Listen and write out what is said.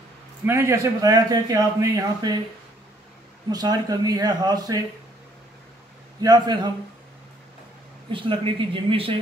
मैंने जैसे बताया था कि आपने यहाँ पे मसाज करनी है हाथ से या फिर हम इस लकड़ी की जिम्मी से।